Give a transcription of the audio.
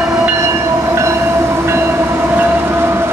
(no speech)